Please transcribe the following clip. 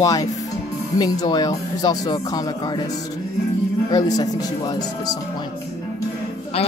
Wife, Ming Doyle, who's also a comic artist. Or at least I think she was at some point. I'm